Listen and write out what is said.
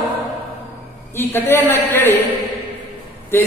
ಈ ಕಥೆಯನ್ನ ಕೇಳಿ.